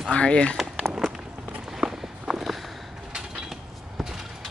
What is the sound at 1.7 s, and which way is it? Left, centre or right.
Walk, centre.